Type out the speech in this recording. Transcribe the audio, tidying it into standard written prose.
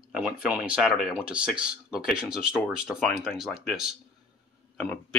I went filming Saturday. I went to 6 locations of stores to find things like this. I'm a